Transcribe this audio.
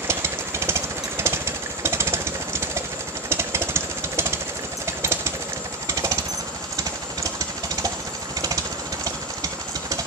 (no speech)